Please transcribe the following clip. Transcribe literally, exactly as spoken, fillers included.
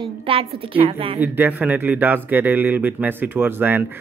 Bad for the caravan. It, it definitely does get a little bit messy towards the end.